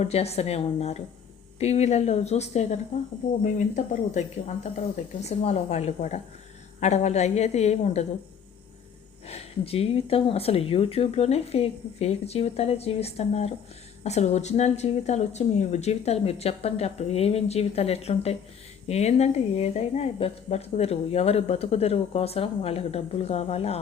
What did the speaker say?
చేస్తూనే ఉన్నారు. టీవీలలో చూస్తే కనుక అబ్బో మేము ఇంత బరువు తగ్గాం, అంత బరువు తగ్గాం. సినిమాలో వాళ్ళు కూడా ఆడ వాళ్ళు అయ్యేది ఏమి ఉండదు. జీవితం అసలు యూట్యూబ్లోనే ఫేక్ ఫేక్ జీవితాలే జీవిస్తున్నారు. అసలు ఒరిజినల్ జీవితాలు వచ్చి మీ జీవితాలు మీరు చెప్పండి, అప్పుడు ఏమేమి జీవితాలు ఎట్లుంటాయి? ఏంటంటే ఏదైనా బతుకు తెరువు, ఎవరి బతుకు తెరువు కోసం వాళ్ళకి డబ్బులు కావాలా.